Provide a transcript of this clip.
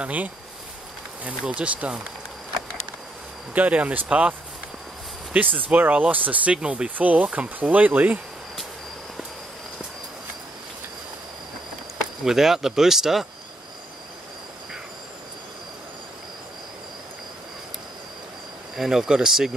Here, and we'll just go down this path. This is where I lost the signal before completely without the booster, and I've got a signal.